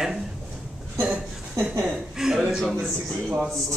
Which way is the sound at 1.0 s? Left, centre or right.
Right.